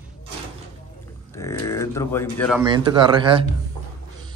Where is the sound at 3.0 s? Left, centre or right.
Centre.